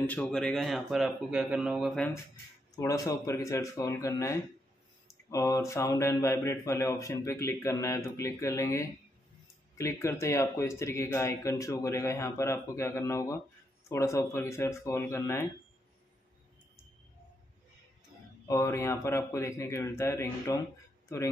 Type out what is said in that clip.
Show करेगा। यहाँ पर आपको क्या करना होगा फ्रेंड्स, थोड़ा सा ऊपर की साइड स्क्रॉल करना है और sound and vibrate वाले ऑप्शन पे क्लिक करना है। तो क्लिक कर लेंगे। क्लिक करते ही आपको इस तरीके का आइकन शो करेगा। यहाँ पर आपको क्या करना होगा, थोड़ा सा ऊपर की साइड स्क्रॉल करना है और यहाँ पर आपको देखने को मिलता है रिंगटोन। तो